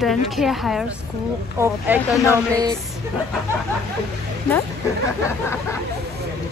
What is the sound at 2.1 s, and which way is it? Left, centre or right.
Speech, centre.